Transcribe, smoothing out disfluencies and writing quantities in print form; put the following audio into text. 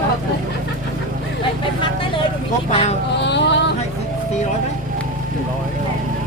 ไปพักได้เลยหนูมี ก็เปล่า ให้400ไหม 400